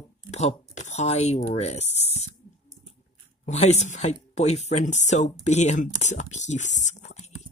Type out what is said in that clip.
Papyrus. Why is my boyfriend so BMW sway?